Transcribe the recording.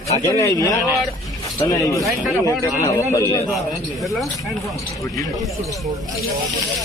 આ કેને આવી? હા, તને આવી. હું એક એકના વકલ લે.